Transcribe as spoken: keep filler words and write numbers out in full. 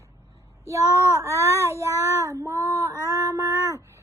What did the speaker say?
ยออายามออามา